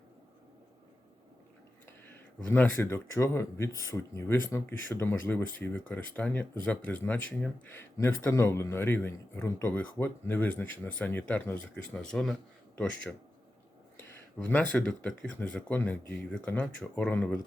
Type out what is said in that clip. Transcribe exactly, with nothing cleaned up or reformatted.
Внаслідок чого відсутні висновки щодо можливості її використання за призначенням, не встановлено рівень ґрунтових вод, не визначена санітарно-захисна зона тощо. Внаслідок таких незаконних дій виконавчого органу.